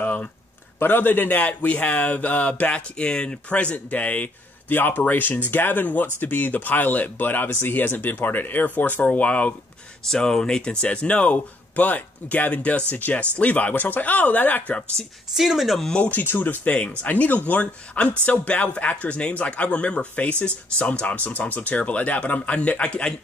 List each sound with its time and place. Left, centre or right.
0.0 s a sound: left
0.7 s speech: left
10.0 s speech: centre; by 14.9 s left
15.3 s speech: centre
16.1 s speech: left